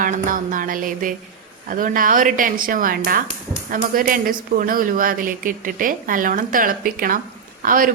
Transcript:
കാണുന്ന ഒന്നാണല്ലേ ഇത്. അതുകൊണ്ട് ആ ഒരു ടെൻഷൻ വേണ്ട. നമുക്ക് 2 സ്പൂണ് ഉലുവ അതിലേക്ക് ഇട്ടിട്ട് നല്ലോണം തിളപ്പിക്കണം. ആ ഒരു